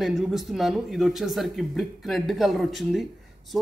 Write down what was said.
నేను చూపిస్తున్నాను. ఇది వచ్చేసరికి brick red colour వచ్చింది. సో